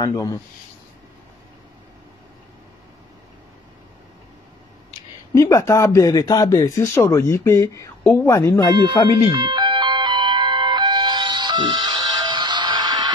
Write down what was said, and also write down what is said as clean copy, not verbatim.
Ń lọ mu. Nígbà tá a bẹ̀rẹ̀ sí sọ̀rọ̀ yìí pé ó wà nínú ayé fámílì yìí.